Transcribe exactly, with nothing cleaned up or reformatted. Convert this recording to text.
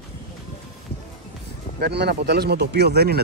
Παίρνουμε ένα αποτέλεσμα το οποίο δεν είναι.